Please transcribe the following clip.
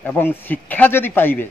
ଏବଂ ଶିକ୍ଷା ଯଦି ପାଇବେ।